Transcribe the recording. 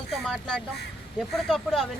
మాట్లాడడం, ఎప్పటికప్పుడు అవన్నీ.